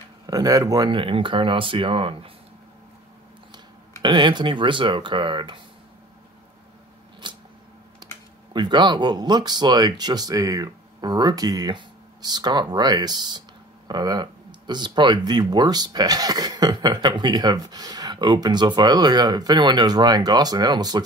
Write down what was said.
An Edwin Encarnacion. An Anthony Rizzo card. We've got what looks like just a rookie, Scott Rice. This is probably the worst pack that we have opened so far. Look, if anyone knows Ryan Gosling, that almost looks